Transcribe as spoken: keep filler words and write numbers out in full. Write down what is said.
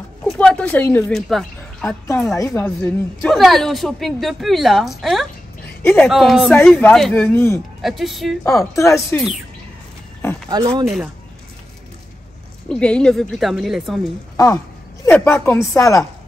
Pourquoi ton chéri ne vient pas? Attends là, il va venir. Tu vas aller au shopping depuis là, hein? Il est comme Oh, ça, il va putain. Venir. Es-tu sûr? Oh, très sûr. Alors on est là. Ou bien il ne veut plus t'amener les cent mille. Ah, il n'est pas comme ça là.